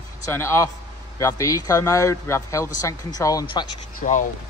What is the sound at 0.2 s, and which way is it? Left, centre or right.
A man's voice, centre.